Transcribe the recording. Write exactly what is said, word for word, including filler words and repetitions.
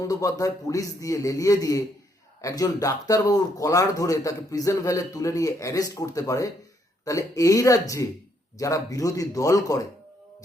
Bandyopadhyay police দিয়ে লেলিয়ে দিয়ে একজন ডাক্তারবাবুর কলার ধরে তাকে প্রিজন ভ্যানে তুলে নিয়ে অ্যারেস্ট করতে পারে, তাহলে এই রাজ্যে যারা বিরোধী দল করে।